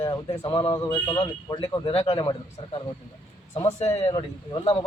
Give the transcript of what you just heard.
ಹುದ್ದೆಗೆ ಸಮಾನವಾದ ವೇತನ ಕೊಡಲಿಕ್ಕೆ ಅವ್ರು ನಿರಾಕರಣೆ ಮಾಡಿದರು ಸರ್ಕಾರದ ವತಿಯಿಂದ. ಸಮಸ್ಯೆ ನೋಡಿ, ಇವೆಲ್ಲ.